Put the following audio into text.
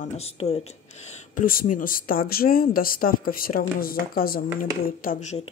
Она стоит плюс-минус так же. Доставка все равно с заказом мне будет также.